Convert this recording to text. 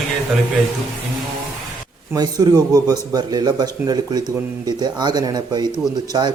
ತಲುಪಿ ಆಯಿತು. ಇನ್ನು ಮೈಸೂರಿಗೆ ಹೋಗುವ ಬಸ್ ಬರಲಿಲ್ಲ. ಬಸ್ ಸ್ಟ್ಯಾಂಡಲ್ಲಿ ಕುಳಿತುಕೊಂಡಿದ್ದೆ. ಆಗ ನೆನಪಾಯಿತು, ಒಂದು ಚಾಯ್.